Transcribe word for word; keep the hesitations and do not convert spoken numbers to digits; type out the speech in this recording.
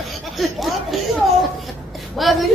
Wapi.